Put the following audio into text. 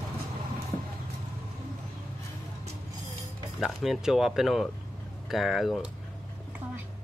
ដាក់គ្មានជាប់ទេនោះកាវ។